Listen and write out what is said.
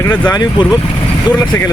जाणीवपूर्वक दुर्लक्ष केलं.